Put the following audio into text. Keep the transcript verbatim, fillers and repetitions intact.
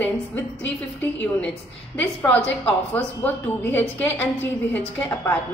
With three hundred fifty units. This project offers both two B H K and three B H K apartments.